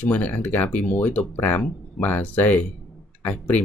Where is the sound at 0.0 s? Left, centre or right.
Left.